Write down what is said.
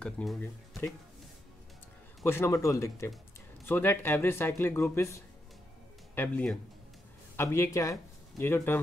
दिक्कत नहीं होगी, ठीक। क्वेश्चन नंबर 12 देखते हैं। So that every cyclic group is abelian. अब ये क्या है, ये जो टर्म